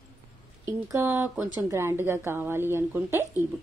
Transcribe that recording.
ఇంకా కొంచెం గ్రాండ్గా కావాలి అనుకుంటే ఈ బుట్ట.